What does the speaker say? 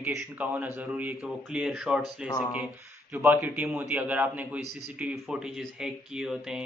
का होना ज़रूरी है कि वो क्लियर शॉट्स ले सके। जो बाकी टीम होती है, अगर आपने कोई CCTV footages hack किए होते हैं।